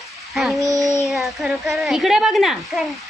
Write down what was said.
आणि मी खरोखर इकडे बघ ना.